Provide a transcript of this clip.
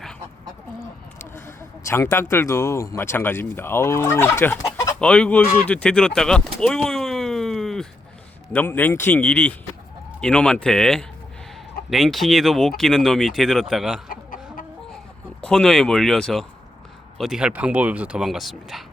장닭들도 마찬가지입니다. 아우, 자, 어이구, 어이구, 저 대들었다가, 어이구, 어이구, 랭킹 1위 이놈한테 랭킹에도 못 끼는 놈이 대들었다가 코너에 몰려서 어디 할 방법이 없어 도망갔습니다.